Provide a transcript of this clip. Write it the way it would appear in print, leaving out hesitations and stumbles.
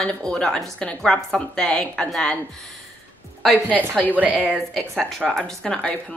Of order. I'm just gonna grab something and then open it, tell you what it is, etc. I'm just gonna open